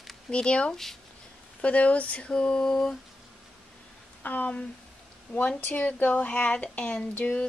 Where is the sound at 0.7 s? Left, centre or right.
Centre.